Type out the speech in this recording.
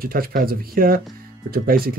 Your touchpads over here, which are basically